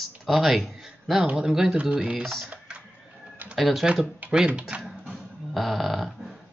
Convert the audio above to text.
Okay, now what I'm going to do is I'm going to try to print.